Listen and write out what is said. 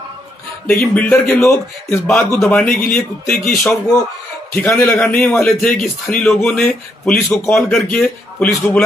लेकिन बिल्डर के लोग इस बात को दबाने के लिए कुत्ते की शव को ठिकाने लगाने वाले थे कि स्थानीय लोगों ने पुलिस को कॉल करके पुलिस को बुला।